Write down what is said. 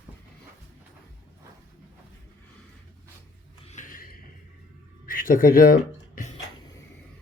Fiş takacağım.